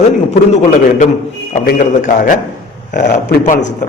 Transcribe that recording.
நீங்கள் புரிந்து கொள்ள வேண்டும் அப்படிங்கிறதுக்காக புலிப்பாணி சித்தர்.